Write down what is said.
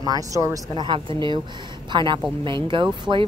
My store was going to have the new pineapple mango flavor.